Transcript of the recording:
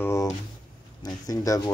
So I think that